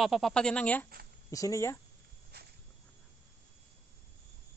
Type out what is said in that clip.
Apa-apa ya Nang ya. Di sini ya.